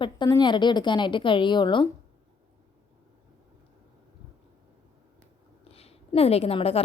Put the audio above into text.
പെട്ടെന്ന് ഞെരടിയെടുക്കാനായിട്ട് കഴിയുള്ളൂ. പിന്നെ അതിലേക്ക് നമ്മുടെ